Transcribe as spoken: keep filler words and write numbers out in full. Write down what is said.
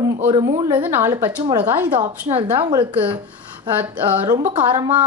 ஒரு மூணுலேருந்து நாலு பச்சை மிளகாய், இது ஆப்ஷனல் தான். உங்களுக்கு ரொம்ப காரமாக.